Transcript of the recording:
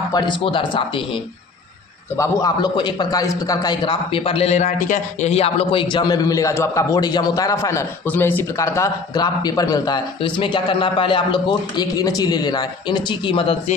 पर इसको दर्शाते हैं। तो बाबू आप लोग को एक प्रकार इस प्रकार का एक ग्राफ पेपर ले लेना है, ठीक है। यही आप लोग को एग्जाम में भी मिलेगा, जो आपका बोर्ड एग्जाम होता है ना फाइनल, उसमें इसी प्रकार का ग्राफ पेपर मिलता है। तो इसमें क्या करना है, पहले आप लोग को एक इंची ले लेना है, इंची की मदद से।